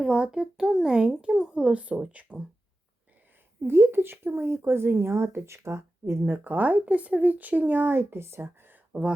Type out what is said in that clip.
Співати тоненьким голосочком. Діточки мої козеняточка, відмикайтеся, відчиняйтеся.